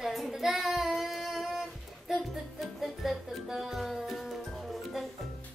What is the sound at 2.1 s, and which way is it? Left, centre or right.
Music, centre.